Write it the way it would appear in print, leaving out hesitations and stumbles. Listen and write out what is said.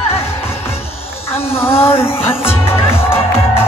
아모르 파티.